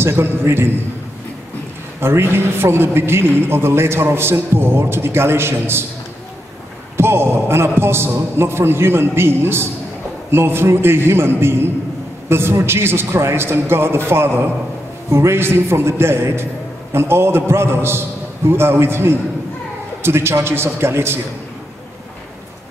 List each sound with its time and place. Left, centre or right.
0.0 s a man's voice: right
2.0 s a man's voice: right
7.0 s a man's voice: right